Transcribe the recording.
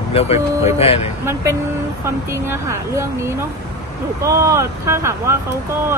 แล้วไปเผยแพร่เนี่ย มันเป็นความจริงอะค่ะเรื่องนี้เนาะหนูก็ถ้าถามว่าเขาก็